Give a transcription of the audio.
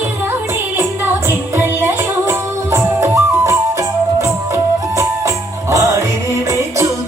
പെണ്ണല്ലയോ. ആടിനെ മേച്ചു.